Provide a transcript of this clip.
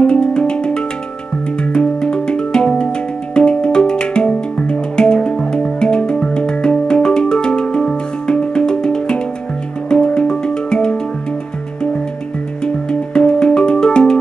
(no speech)